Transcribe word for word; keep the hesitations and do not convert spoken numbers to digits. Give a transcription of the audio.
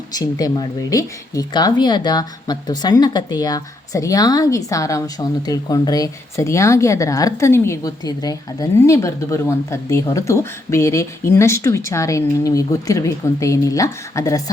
ಚಿಂತೆ ಮಾಡಬೇಡಿ. ಈ ಕಾವ್ಯದ ಮತ್ತು ಸಣ್ಣ ಕಥೆಯ ಸರಿಯಾಗಿ ಸಾರಾಂಶವನ್ನು ತಿಳ್ಕೊಂಡ್ರೆ, ಸರಿಯಾಗಿ ಅದರ ಅರ್ಥ ನಿಮಗೆ ಗೊತ್ತಿದ್ದರೆ ಅದನ್ನೇ ಬರೆದು ಬರುವಂಥದ್ದೇ ಹೊರತು ಬೇರೆ ಇನ್ನಷ್ಟು ವಿಚಾರ ಏನು ನಿಮಗೆ ಗೊತ್ತಿರಬೇಕು ಅಂತ ಏನಿಲ್ಲ. ಅದರ.